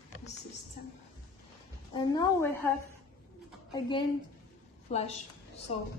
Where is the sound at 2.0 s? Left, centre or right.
Centre.